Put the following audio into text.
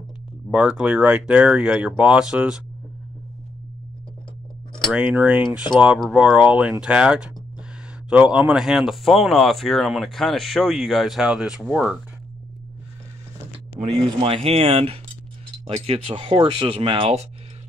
Barkley right there. You got your bosses. Rain ring, slobber bar all intact. So I'm going to hand the phone off here and I'm going to kind of show you guys how this worked. I'm going to use my hand like it's a horse's mouth.